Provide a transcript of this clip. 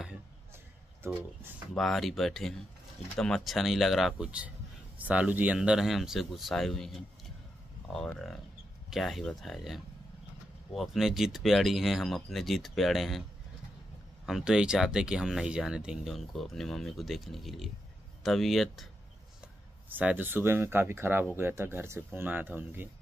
है तो बाहर ही बैठे हैं, एकदम अच्छा नहीं लग रहा कुछ। सालू जी अंदर हैं, हमसे गुस्साए हुए हैं और क्या ही बताया जाए। वो अपने जिद पे अड़ी हैं, हम अपने जिद पे अड़े हैं। हम तो यही चाहते कि हम नहीं जाने देंगे उनको अपनी मम्मी को देखने के लिए। तबीयत शायद सुबह में काफ़ी ख़राब हो गया था, घर से फ़ोन आया था उनके।